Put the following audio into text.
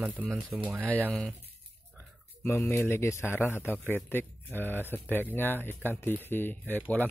Teman-teman semuanya yang memiliki saran atau kritik, sebaiknya ikan di kolam.